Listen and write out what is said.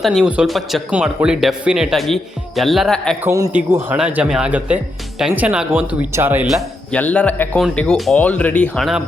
ನೀವು ಸ್ವಲ್ಪ ಚೆಕ್ ಮಾಡ್ಕೊಳ್ಳಿ. ಡೆಫಿನೆಟ್ ಆಗಿ ಎಲ್ಲರ ಅಕೌಂಟಿಗೂ ಹಣ ಜಮೆ ಆಗುತ್ತೆ, ಟೆನ್ಷನ್ ಆಗುವಂಥ ವಿಚಾರ ಇಲ್ಲ. ಎಲ್ಲರ ಅಕೌಂಟಿಗೂ ಆಲ್ರೆಡಿ ಹಣ.